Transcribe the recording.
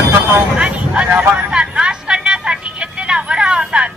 आणि अधर्माचा नाश करण्यासाठी घेतलेला वराह अवतार.